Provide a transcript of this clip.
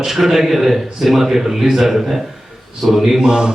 ಅಚ್ಚುಕಟ್ಟಾಗಿ ಅದೇ cinema theatre release ಆಗುತ್ತೆ. ಸೊ ನಿಮ್ಮ.